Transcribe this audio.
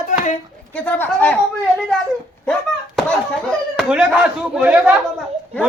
કેટલા બાપા વેલી દાદી. પૈસા. બોલે કા શું બોલે કા?